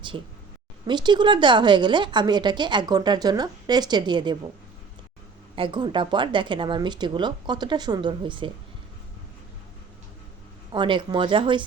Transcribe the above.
মিষ্টিগুলো দেওয়া হয়ে গেলে আমি এটাকে 1 ঘন্টার জন্য রেস্টে দিয়ে দেব। 1 ঘন্টা পর দেখেন আমার মিষ্টিগুলো কতটা সুন্দর হয়েছে, অনেক মজা হয়েছে।